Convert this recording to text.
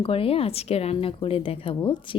করে আজকে রান্না করে দেখাবো।